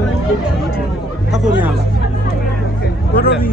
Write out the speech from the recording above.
Kha founu yanga.